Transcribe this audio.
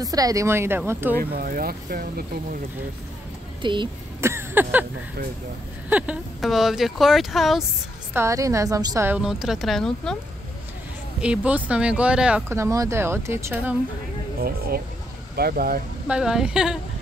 Sredimo, idemo tu. Tu ima jahte, onda tu može pojesti. Ti. Ja, imam pet, da. Evo ovdje courthouse, stari, ne znam šta je unutra trenutno. I bus nam je gore, ako nam ode, otiće nam. O, bye bye. Bye bye.